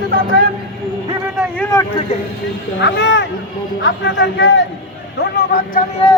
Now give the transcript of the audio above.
আছেন বিভিন্ন ইউনিট থেকে। আমি আপনাদেরকে ধন্যবাদ জানিয়ে।